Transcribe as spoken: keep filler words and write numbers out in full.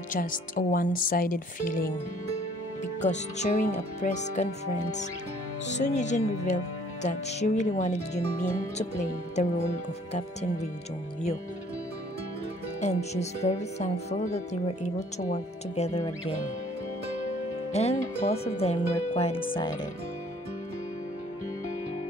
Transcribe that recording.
Just a one-sided feeling, because during a press conference, Son Ye-jin revealed that she really wanted Hyun Bin to play the role of Captain Ri Jong-hyuk. And she's very thankful that they were able to work together again. And both of them were quite excited.